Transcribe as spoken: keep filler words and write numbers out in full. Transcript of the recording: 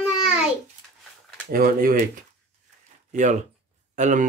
أيوه أيوه هيك. يلا. أنا.